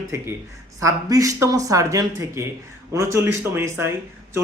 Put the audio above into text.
থেকে 26তম সার্জেন্ট থেকে 39তম এসআই,